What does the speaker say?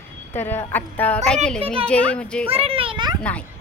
तर आत्ता काय केलं मी जे म्हणजे नाही.